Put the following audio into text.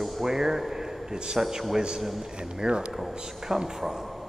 Where did such wisdom and miracles come from?